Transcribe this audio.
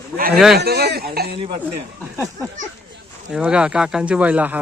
अजय, हे बघा काकांची बैला.